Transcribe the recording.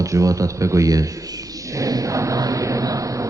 Żywota Twego Jezus.